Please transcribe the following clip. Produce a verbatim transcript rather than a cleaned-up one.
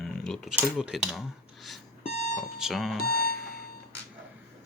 음, 이것도 철로 됐나? 봐보자.